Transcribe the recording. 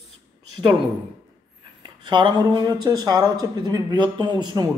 শীতল মরুভূমি। সাহারা মরুভূমি হচ্ছে, সাহারা হচ্ছে পৃথিবীর বৃহত্তম উষ্ণ মরুভূমি।